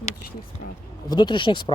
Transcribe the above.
Внутрішніх справ. Внутрішніх справ.